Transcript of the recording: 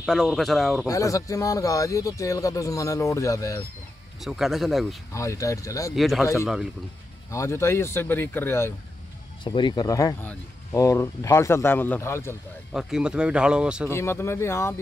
पहले और का चलाया और पहले शक्तिमान का जी, तो तेल का दुश्मन है, लोड ज्यादा है उसको। सब कैसा चला है कुछ? हाँ ये टाइट चला है। ये ढाल चल रहा है बिल्कुल। हाँ जुताई इससे बारीक कर रहा है। सब बारीक कर रहा है। हाँ जी। और ढाल चलता है मतलब? ढाल चलता है। और कीमत में भी ढाल होगा उससे तो? कीमत में भी हाँ।